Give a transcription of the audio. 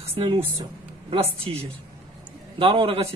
خصنا نوسعو بلاصة التيجات ضروري.